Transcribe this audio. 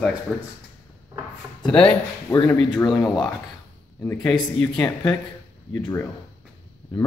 Experts. Today, we're going to be drilling a lock. In the case that you can't pick, you drill. In